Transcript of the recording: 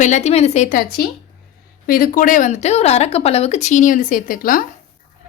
எல்லாத்தையுமே வந்து சேர்த்தாச்சு. இப்போ இது கூட வந்துட்டு ஒரு அரை கப் அளவுக்கு சீனி வந்து சேர்த்துக்கலாம்.